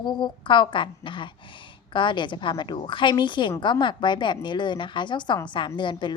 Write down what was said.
คลุกเข้ากันนะคะ ก็เดี๋ยวจะพามาดู ใครมีเข่งก็หมักไว้แบบนี้เลยนะคะสัก2-3 เดือนไป